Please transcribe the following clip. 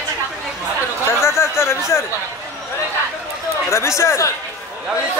Sir sir sir sir, Ravi sir, Ravi sir.